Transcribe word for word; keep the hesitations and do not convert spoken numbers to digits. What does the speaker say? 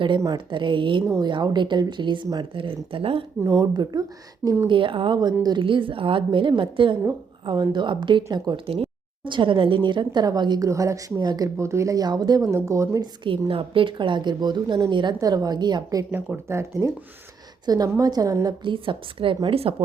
ಬಿಡುಗಡೆ ಮಾಡ್ತಾರೆ, ಏನು ಯಾವ ಡೇಟಲ್ಲಿ ರಿಲೀಸ್ ಮಾಡ್ತಾರೆ ಅಂತೆಲ್ಲ ನೋಡಿಬಿಟ್ಟು ನಿಮಗೆ ಆ ಒಂದು ರಿಲೀಸ್ ಆದಮೇಲೆ ಮತ್ತೆ ನಾನು ಆ ಒಂದು ಅಪ್ಡೇಟ್ನ ಕೊಡ್ತೀನಿ. ಚಾನಲಲ್ಲಿ ನಿರಂತರವಾಗಿ ಗೃಹಲಕ್ಷ್ಮಿ ಆಗಿರ್ಬೋದು, ಇಲ್ಲ ಯಾವುದೇ ಒಂದು ಗೌರ್ಮೆಂಟ್ ಸ್ಕೀಮ್ನ ಅಪ್ಡೇಟ್ಗಳಾಗಿರ್ಬೋದು, ನಾನು ನಿರಂತರವಾಗಿ ಅಪ್ಡೇಟ್ನ ಕೊಡ್ತಾ ಇರ್ತೀನಿ. ಸೊ ನಮ್ಮ ಚಾನಲ್ನ ಪ್ಲೀಸ್ ಸಬ್ಸ್ಕ್ರೈಬ್ ಮಾಡಿ ಸಪೋರ್ಟ್.